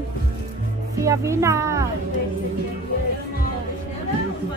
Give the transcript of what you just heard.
Fiavina.